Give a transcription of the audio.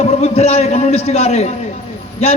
പ്രബുദ്ധരായ കമ്മ്യൂണിസ്റ്റുകാരെ, ഞാൻ